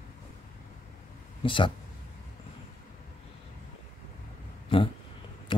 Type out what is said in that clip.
Nó sạch. Đó.